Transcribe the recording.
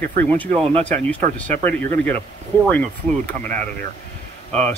It free. Once you get all the nuts out and you start to separate it, you're going to get a pouring of fluid coming out of there.